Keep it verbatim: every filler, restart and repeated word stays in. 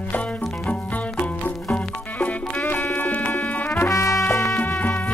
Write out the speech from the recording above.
(no speech)